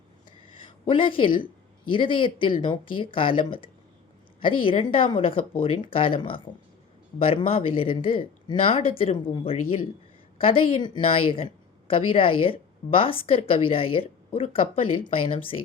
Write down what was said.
உலகில் இருதயத்தில் நோக்கிய காலம் அது. அது இரண்டாம் உலகப் போரின் காலமாகும். பர்மாவிலிருந்து நாடு திரும்பும் வழியில் கதையின் நாயகன் கவிராயர் பாஸ்கர் கவிராயர் ஒரு கப்பலில் பயணம் செய்கிறார்.